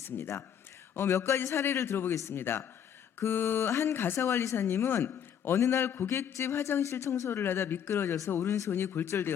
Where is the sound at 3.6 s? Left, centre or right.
Left.